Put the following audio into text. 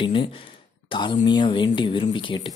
அப்படின்னு தாழ்மையாக வேண்டி விரும்பி கேட்டு.